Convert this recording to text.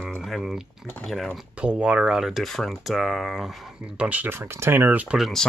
And you know, pull water out of different bunch of different containers, put it in